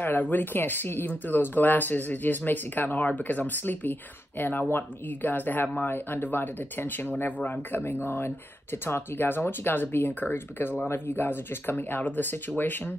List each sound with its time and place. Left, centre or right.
0.0 s speech: left